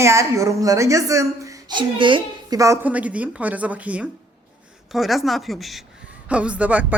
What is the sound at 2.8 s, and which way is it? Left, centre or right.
A woman's voice, centre.